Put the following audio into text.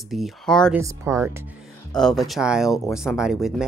The hardest part of a child or somebody with